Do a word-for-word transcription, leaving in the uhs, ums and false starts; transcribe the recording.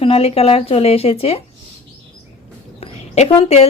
সোনালি colour চলে এসেছে। এখন তেল।